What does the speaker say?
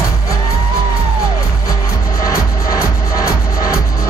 (no speech)